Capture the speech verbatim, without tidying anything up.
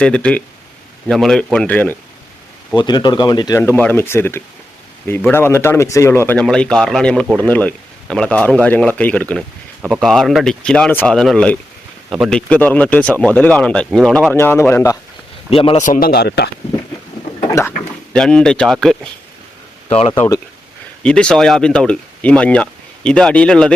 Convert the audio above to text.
ചെയ്തിട്ട് നമ്മൾ കൊണ്ടുവരികയാണ് പോത്തിനിട്ട് കൊടുക്കാൻ വേണ്ടിയിട്ട്. രണ്ടും പാടെ മിക്സ് ചെയ്തിട്ട് ഇവിടെ വന്നിട്ടാണ് മിക്സ് ചെയ്യുള്ളൂ. അപ്പോൾ നമ്മളെ ഈ കാറിലാണ് നമ്മൾ കൊടുന്നുള്ളത്. നമ്മളെ കാറും കാര്യങ്ങളൊക്കെ ഈ കിടക്കുന്നത്. അപ്പോൾ കാറിന്റെ ഡിക്കിലാണ് സാധനം ഉള്ളത്. അപ്പോൾ ഡിക്ക് തുറന്നിട്ട് സ- മുതൽ കാണണ്ടേ? ഇനി നുണ പറഞ്ഞാന്ന് പറയണ്ട. ഇത് നമ്മളെ സ്വന്തം കാർ ഇട്ടാ. ഇതാ രണ്ട് ചാക്ക് തോളത്തവിട്. ഇത് സോയാബീൻ തവിട്, ഈ മഞ്ഞ. ഇത് അടിയിലുള്ളത്.